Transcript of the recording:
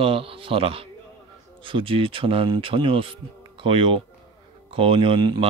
사라. 수지 천한 전여 거요 건연.